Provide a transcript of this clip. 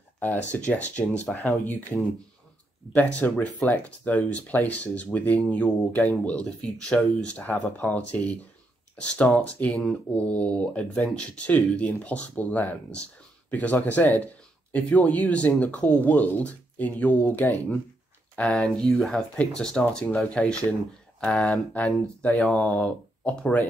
Suggestions for how you can better reflect those places within your game world if you chose to have a party start in or adventure to the Impossible Lands. Because like I said, if you're using the core world in your game and you have picked a starting location and they are operating